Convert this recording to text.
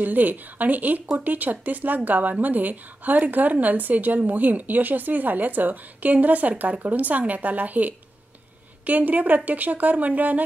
जिल्हे आणि 1 कोटी 36 लाख गावांमध्ये हर घर नल से जल मोहीम यशस्वी झाल्याचं केंद्र सरकारकडून सांगण्यात आलं आहे. केंद्रीय प्रत्यक्ष कर मंडळानं.